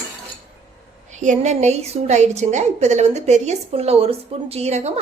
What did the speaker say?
எண்ணெய் நெய் சூடாயிடுச்சுங்க. இப்போ இதில் வந்து பெரிய ஸ்பூனில் ஒரு ஸ்பூன் ஜீரகம்,